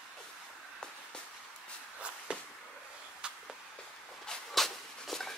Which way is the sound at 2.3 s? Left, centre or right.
Centre.